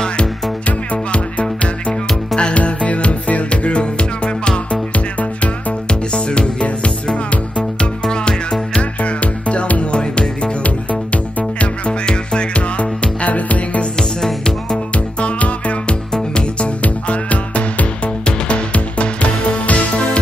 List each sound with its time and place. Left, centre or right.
0.7 s music: left
5.4 s music: left
8.1 s music: left
9.0 s music: left
12.1 s music: left
14.2 s music: left